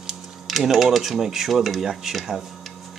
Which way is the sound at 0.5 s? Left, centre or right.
Centre.